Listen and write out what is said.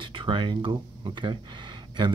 triangle, okay? And